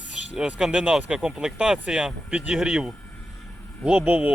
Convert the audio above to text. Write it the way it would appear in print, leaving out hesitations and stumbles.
Скандинавська комплектація, підігрів лобового.